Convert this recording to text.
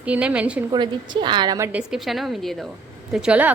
স্ক্রিনে মেনশন করে দিচ্ছি, আর আমার ডেসক্রিপশানেও আমি দিয়ে দেবো। তো চলো।